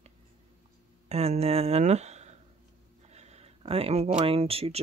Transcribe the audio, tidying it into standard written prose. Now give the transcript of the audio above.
And then I am going to